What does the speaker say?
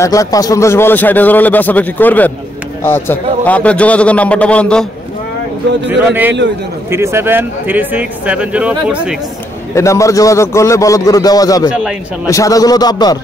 1,55,000 বলে 60,000 হলে বেচা বিক্রি করবেন। আচ্ছা, আপনার যোগাযোগের নাম্বারটা বলেন তো। 0837367046। এই নাম্বারে যোগাযোগ করলে বলদ গরু দেওয়া যাবে। ইনশাআল্লাহ। এই সাদাগুলো তো আপনার?